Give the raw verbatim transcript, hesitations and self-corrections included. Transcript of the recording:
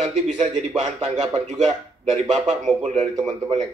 Nanti bisa jadi bahan tanggapan juga dari Bapak maupun dari teman-teman yang.